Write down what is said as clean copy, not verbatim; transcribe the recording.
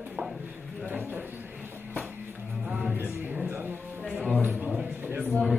Слава.